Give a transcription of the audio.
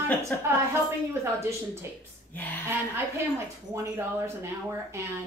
Helping you with audition tapes. Yeah. And I pay him like $20 an hour, and